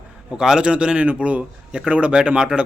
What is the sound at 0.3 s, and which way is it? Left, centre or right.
A man's voice, centre.